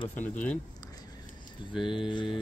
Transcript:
הסנהדרין.